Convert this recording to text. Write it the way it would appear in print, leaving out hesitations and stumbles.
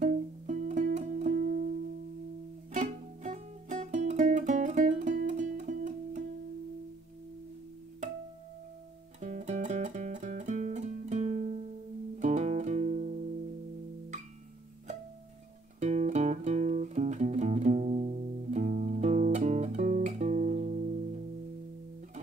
(no speech)